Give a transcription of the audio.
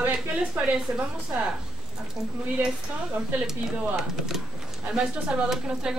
A ver, ¿qué les parece? Vamos a concluir esto. Ahorita le pido al maestro Salvador que nos traiga.